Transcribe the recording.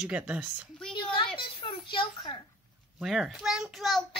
You get this? We got this from Joker. Where? From Joker.